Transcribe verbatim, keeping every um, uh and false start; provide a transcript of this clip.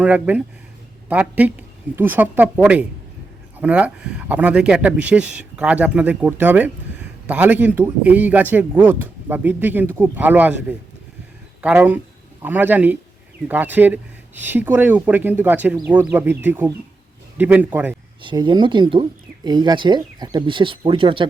রাখবেন, তার ঠিক দু সপ্তাহ পরে আপনারা আপনাদেরকে একটা বিশেষ কাজ আপনাদের করতে হবে, তাহলে কিন্তু এই গাছের গ্রোথ বা বৃদ্ধি কিন্তু খুব ভালো আসবে। কারণ আমরা জানি গাছের শিকড়ের উপরে কিন্তু গাছের গ্রোথ বা বৃদ্ধি খুব ডিপেন্ড করে, সেই জন্য কিন্তু এই গাছে একটা বিশেষ পরিচর্যা।